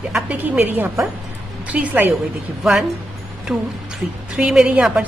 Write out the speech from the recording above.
अब देखिए मेरी यहाँ पर 3 सिलाई हो गई। देखिए 1 2 3, 3 मेरी यहाँ पर।